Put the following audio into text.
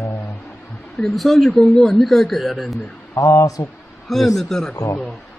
だけど三種混合は2回かやれんねん。ああ、そっ早めたら今度は。